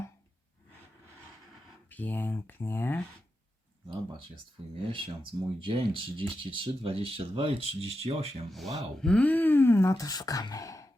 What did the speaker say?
Pięknie. Zobacz, jest twój miesiąc, mój dzień, 33, 22 i 38. Wow. No to szukamy.